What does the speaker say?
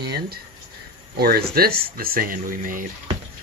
Or is this the sand we made?